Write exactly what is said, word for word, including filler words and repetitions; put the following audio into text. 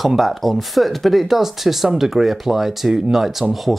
combat on foot, but it does to some degree apply to knights on horseback.